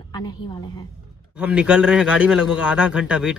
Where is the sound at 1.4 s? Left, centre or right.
Centre.